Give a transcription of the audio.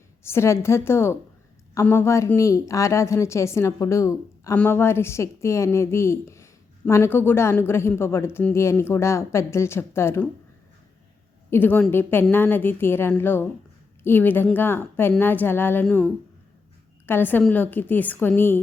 శ్రద్ధతో అమ్మవారిని ఆరాధన చేసినప్పుడు అమ్మవారి శక్తి అనేది మనకు కూడా అనుగ్రహింపబడుతుంది అని కూడా పెద్దలు చెప్తారు. ఇదిగోండి, పెన్నా నది తీరంలో ఈ విధంగా పెన్నా జలాలను కలశంలోకి తీసుకొని.